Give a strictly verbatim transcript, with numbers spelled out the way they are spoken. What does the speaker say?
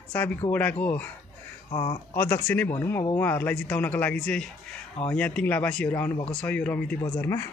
साबिकको वडाको अध्यक्ष नै भनौँ, अब उहाँहरूलाई जिताउनको लागि चाहिँ यहाँ तिङ्लावासीहरू आउनुभएको छ यो रमिते बजारमा।